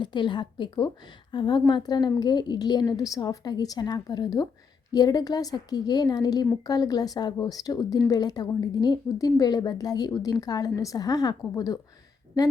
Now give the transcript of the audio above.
ಅಳತೆಯಲ್ಲಿ ಹಾಕಬೇಕು. ಆವಾಗ ಮಾತ್ರ ನಮಗೆ ಇಡ್ಲಿ ಅನ್ನೋದು ಸಾಫ್ಟಾಗಿ ಚೆನ್ನಾಗಿ ಬರೋದು. 2 ಗ್ಲಾಸ್ ಅಕ್ಕಿಗೆ ನಾನಿಲ್ಲಿ 3/4 ಗ್ಲಾಸ್ ಆಗುವಷ್ಟು ಉದ್ದಿನಬೇಳೆ ತೊಗೊಂಡಿದ್ದೀನಿ. ಉದ್ದಿನಬೇಳೆ ಬದಲಾಗಿ ಉದ್ದಿನ ಕಾಳನ್ನು ಸಹ ಹಾಕೋಬೋದು.